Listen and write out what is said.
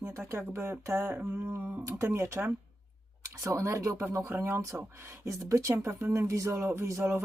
Tak jakby te miecze są energią pewną chroniącą, jest byciem pewnym wyizolowanym.